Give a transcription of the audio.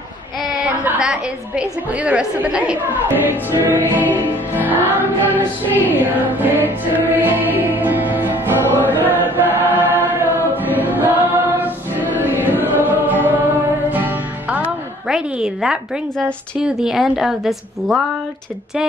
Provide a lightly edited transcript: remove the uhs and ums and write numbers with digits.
And that is basically the rest of the night. Victory, I'm gonna see a victory, for the battle belongs to you, Lord. Alrighty, that brings us to the end of this vlog today.